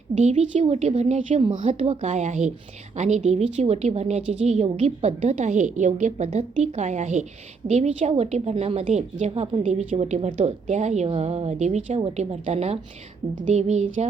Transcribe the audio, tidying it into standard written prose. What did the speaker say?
देवीची वटी भरण्याचे महत्त्व काय आहे आणि देवीची वटी भरण्याची जी योग्य पद्धत आहे, योग्य पद्धत ती काय आहे. देवीच्या वटी भरण्यामध्ये जेव्हा आपण देवीची वटी भरतो, त्या देवीच्या वटी भरताना देवीच्या.